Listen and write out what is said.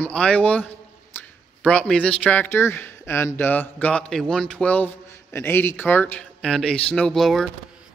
Iowa brought me this tractor and got a 112, an 80 cart, and a snowblower.